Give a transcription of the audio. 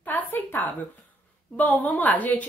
Tá aceitável. Bom, vamos lá, gente.